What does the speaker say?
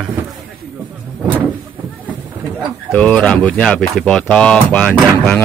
Tuh rambutnya habis dipotong panjang banget.